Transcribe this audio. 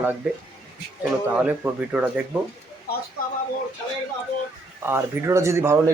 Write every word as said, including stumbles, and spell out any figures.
লাগবে। চলো তাহলে পুরো ভিডিওটা দেখবো। আর ভিডিওটা যদি ভালো লেগে।